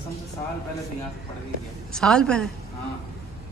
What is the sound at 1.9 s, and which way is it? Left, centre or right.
Speech, centre.